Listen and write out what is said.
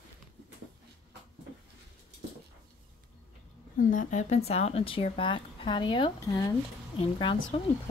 And that opens out into your back patio and in-ground swimming pool.